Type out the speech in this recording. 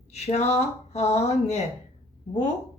Şahane. Bu.